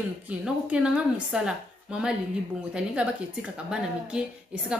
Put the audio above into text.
Mokie nakokende nga mosala. Mama alingi bongo te, alingi baka etikaka bana mike esika.